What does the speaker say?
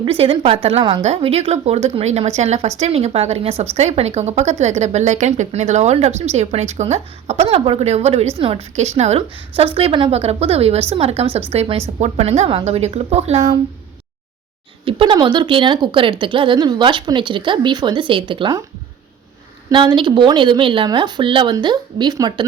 எப்படி செய்யுதுன்னு பார்த்துடலாம் வாங்க. வீடியோக்குள்ளே போகிறதுக்கு முன்னாடி நம்ம சேனலை ஃபஸ்ட் டைம் நீங்கள் பார்க்குறீங்கன்னா சப்ஸ்கிரைப் பண்ணிக்கோங்க. பக்கத்தில் இருக்கிற bell icon click பண்ணி இதில் all option save பண்ணி வச்சுக்கோங்க. அப்போ தான் நான் போடக்கூடிய ஒவ்வொரு வீடியோஸ் நோட்டிஃபிகேஷனாக வரும். சப்ஸ்கிரைப் பண்ண பார்க்குற புது வியூவர்ஸும் மறக்காமல் சப்ஸ்கிரைப் பண்ணி சப்போர்ட் பண்ணுங்கள். வாங்க வீடியோக்குள்ளே போகலாம். இப்போ நம்ம வந்து ஒரு க்ளீனான குக்கர் எடுத்துக்கலாம். அதை வந்து வாஷ் பண்ணி வச்சிருக்க பீஃப் வந்து சேர்த்துக்கலாம். நான் வந்து இன்றைக்கி போன் எதுவுமே இல்லாமல் ஃபுல்லாக வந்து பீஃப் மட்டும்.